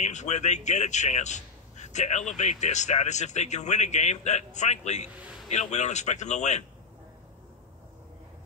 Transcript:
Where they get a chance to elevate their status if they can win a game that, frankly, we don't expect them to win.